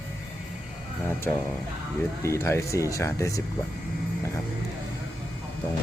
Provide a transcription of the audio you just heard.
หน้าจอ USB Type C ชาร์จได้ 10 วัตต์นะครับ ตรง